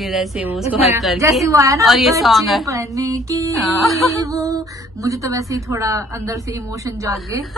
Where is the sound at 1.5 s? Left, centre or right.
Centre.